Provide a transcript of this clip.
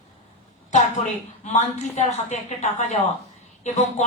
তারপরে মান্থলি তার হাতে একটা টাকা যাওয়া এবং।